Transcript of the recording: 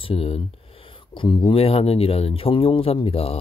궁금해하는 이라는 형용사입니다.